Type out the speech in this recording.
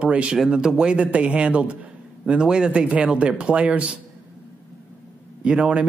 And the way that they handled, and the way that they've handled their players, you know what I mean?